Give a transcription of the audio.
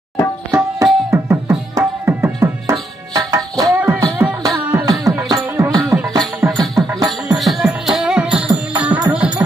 கோவில் இருந்தால் அங்கே தெய்வம் இல்லை, நீ இல்லையே அங்கே நானும்.